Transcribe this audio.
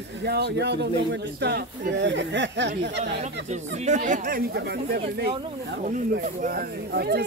Y'all don't know when to stop. And he's about 7 and 8.